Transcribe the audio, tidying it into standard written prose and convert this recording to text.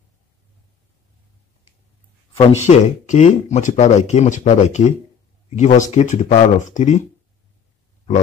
From here, k multiplied by k multiplied by k give us k to the power of 3 plus.